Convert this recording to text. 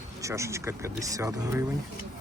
Чашечка 50 гривень.